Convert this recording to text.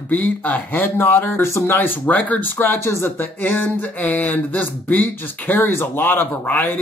Beat, a head nodder. There's some nice record scratches at the end, and this beat just carries a lot of variety.